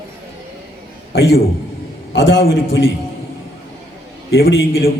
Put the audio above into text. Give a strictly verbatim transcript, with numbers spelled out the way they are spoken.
അയ്യോ, അതാ ഒരു പുലി. എവിടെയെങ്കിലും.